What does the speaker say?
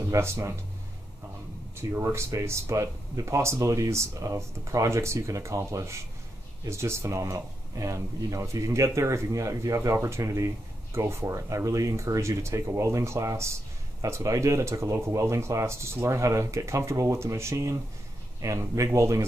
Investment to your workspace, but the possibilities of the projects you can accomplish is just phenomenal. And you know, if you can get there, if you have the opportunity, go for it. I really encourage you to take a welding class. That's what I did. I took a local welding class just to learn how to get comfortable with the machine, and MIG welding is